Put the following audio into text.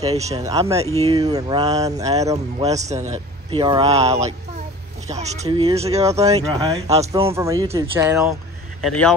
I met you and Ryan, Adam, and Weston at PRI like, gosh, 2 years ago, I think. Right. I was filming for my YouTube channel, and y'all